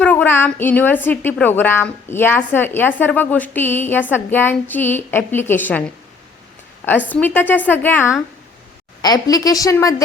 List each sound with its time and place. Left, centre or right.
0.0 s a woman's voice: centre
7.1 s a woman's voice: centre